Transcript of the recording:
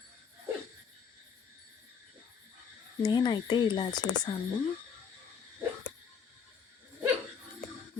నేనైతే ఇలా చేశాను.